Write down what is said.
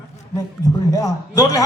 नाही, जोडले हा. जोडले.